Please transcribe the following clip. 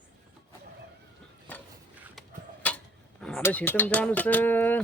મારે શેતમ જવાનું છે.